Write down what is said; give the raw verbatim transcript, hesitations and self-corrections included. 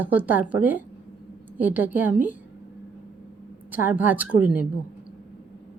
দেখো, তারপরে এটাকে আমি চার ভাঁজ করে নেব।